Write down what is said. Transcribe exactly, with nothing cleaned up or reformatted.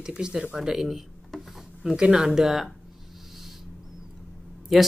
Tipis daripada ini. Mungkin ada ya.